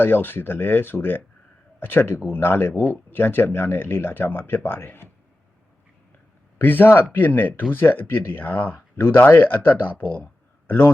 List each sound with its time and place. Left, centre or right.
0.0 s speech: left
6.6 s speech: left